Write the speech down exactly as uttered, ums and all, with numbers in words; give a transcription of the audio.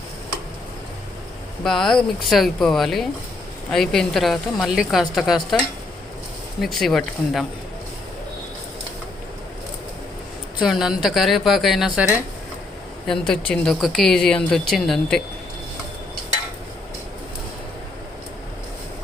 బాగా మిక్స్ అయిపోవాలి. అయిపోయిన తర్వాత మళ్ళీ కాస్త కాస్త మిక్సీ పట్టుకుందాం. చూడండి, అంత కరివేపాకు అయినా సరే ఎంత వచ్చింది, ఒక కేజీ అంత వచ్చింది అంతే.